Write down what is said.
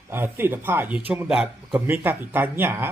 သ့ၣ်တဖၣ် ယဆိကမိၣ်သးကမ့ၢ်တၢ်ဖံးတၢ်ညၣ်